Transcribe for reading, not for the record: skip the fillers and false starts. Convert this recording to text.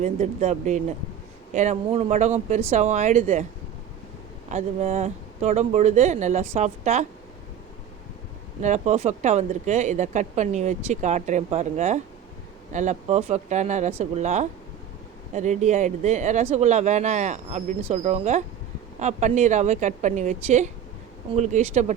வெந்துடுது அப்படின்னு. ஏன்னா 3 மடங்கும் பெருசாகவும் ஆகிடுது. அது தொடும் பொழுது நல்லா சாஃப்டாக நல்லா பர்ஃபெக்டாக வந்திருக்கு. இதை கட் பண்ணி வச்சு காட்டுறேன் பாருங்கள். நல்லா பர்ஃபெக்டான ரசகுல்லா ரெடி ஆகிடுது. ரசகுல்லா வேணாம் அப்படின்னு சொல்கிறவங்க பன்னீராகவே கட் பண்ணி வச்சு உங்களுக்கு இஷ்டப்பட்ட.